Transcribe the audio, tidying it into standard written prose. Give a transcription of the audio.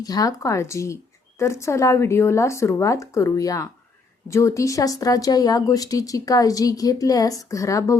घ्या काळजी. तर चला व्हिडिओला सुरुवात करूया. ज्योतिषशास्त्राच्या या गोष्टीची काळजी घेतल्यास घराभोवती.